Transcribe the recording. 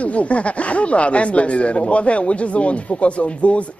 Look, I don't know how to explain it anymore. But then we just don't want to focus on those.